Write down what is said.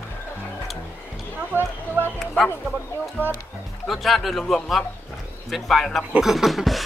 เอาเฟิร์สคือว่าคือบ้านถึงกับบักยูเฟิร์ส รสชาติโดยรวมๆครับ เฟรนช์ฟรายครับ